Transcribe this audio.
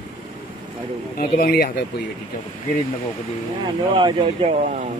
Baru. Ha, ke Bang Liah ke apa ya, kita kirim aku ke dia. Ha, dua jauh-jauh, ha.